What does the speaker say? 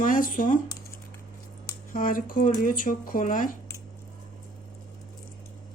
Son. Harika oluyor. Çok kolay.